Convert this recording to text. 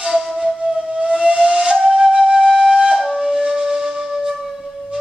(no speech)